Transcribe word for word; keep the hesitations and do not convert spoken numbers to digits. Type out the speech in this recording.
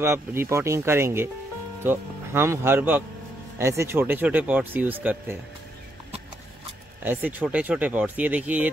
आप रिपोर्टिंग करेंगे तो हम हर वक्त ऐसे छोटे छोटे पॉट्स यूज़ करते हैं, ऐसे छोटे छोटे पॉट्स। ये देखिए, ये।